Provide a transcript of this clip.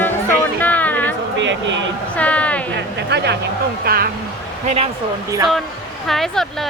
โซนหน้านะ โซน VIP ใช่ แต่ถ้าอยากเห็นตรงกลางให้นั่งโซน deluxe โซนท้ายสุดเลย